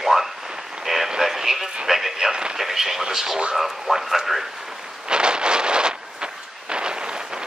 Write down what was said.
1, and Keenan Megan Young finishing with a score of 100.